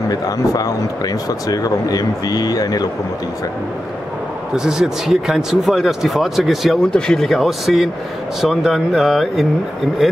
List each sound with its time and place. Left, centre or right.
0.1 s speech: left
4.6 s speech: centre